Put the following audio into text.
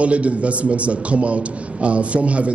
Solid investments that come out from having.